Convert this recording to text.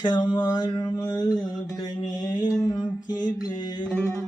Var mı benim gibi?